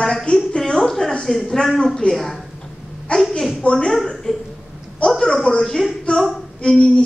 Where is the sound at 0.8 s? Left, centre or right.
Centre; by 3.8 s left.